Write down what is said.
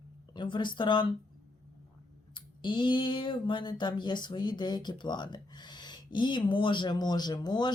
В ресторан. І в мене там є свої деякі плани. І може, може, може.